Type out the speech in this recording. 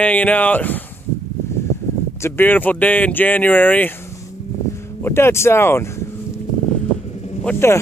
Hanging out. It's a beautiful day in January. What that sound? What the?